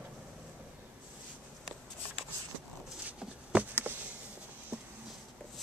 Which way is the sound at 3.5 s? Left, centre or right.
Right.